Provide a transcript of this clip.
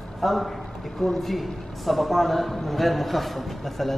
أو يكون في سبطانة من غير مخفض مثلا.